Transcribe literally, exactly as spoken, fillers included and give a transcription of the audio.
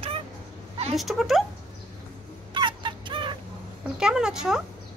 দুষ্টু পুটু, কেমন আছো?